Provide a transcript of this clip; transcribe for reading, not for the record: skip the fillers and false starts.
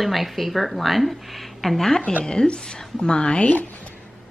My favorite one, and that is my